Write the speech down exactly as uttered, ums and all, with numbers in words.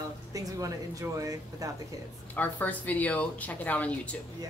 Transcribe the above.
Things we want to enjoy without the kids. Our first video, check it out on YouTube. Yeah.